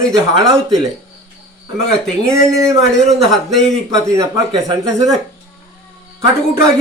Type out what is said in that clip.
ಇದು ಹಾಳಾಗುತ್ತಿಲ್ಲ. ಆವಾಗ ತೆಂಗಿನೆಣ್ಣೆ ಮಾಡಿದರೆ ಒಂದು 15-20 ದಿನಪ್ಪ ಕೆಸಂಟ ಸುರ ಕಟುಕುಟಾಗಿ.